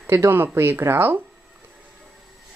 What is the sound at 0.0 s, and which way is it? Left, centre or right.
Speech, right.